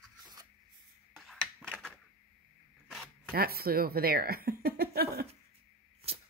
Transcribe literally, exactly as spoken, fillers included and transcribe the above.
That flew over there.